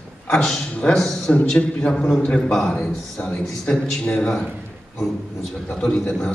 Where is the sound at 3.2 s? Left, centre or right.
Left.